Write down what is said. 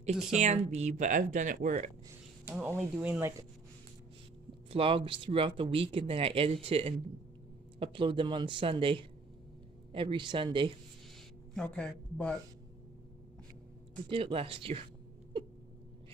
It can be, but I've done it where I'm only doing like vlogs throughout the week and then I edit it and upload them on Sunday. Every Sunday. Okay, but I did it last year.